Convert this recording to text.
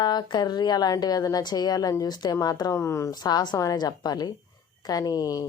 Curry అలాంటివి ఏదైనా చేయాలని చూస్తే మాత్రం సాహసం అనే చెప్పాలి. కానీ.